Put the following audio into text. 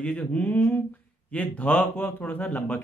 ये जो ये ध को थोड़ा सा लंबा।